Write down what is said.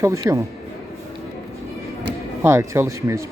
Çalışıyor mu? Hayır, çalışmıyor hiç.